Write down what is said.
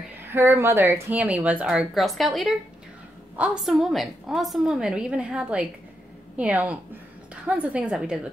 Her mother, Tammy, was our Girl Scout leader. Awesome woman. Awesome woman. We even had, like, you know, tons of things that we did with